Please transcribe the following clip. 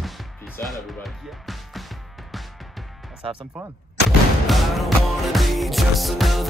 Peace out, everybody. Yeah. Let's have some fun. I don't wanna be just another.